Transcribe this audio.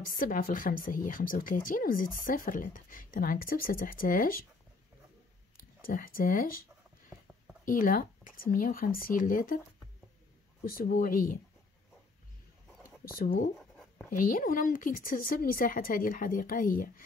7 في 5 هي 35 ونزيد الصفر لتر. إذا غنكتب ستحتاج إلى 350 لتر أسبوعيا. وهنا ممكن تكتب مساحة هذه الحديقة هي.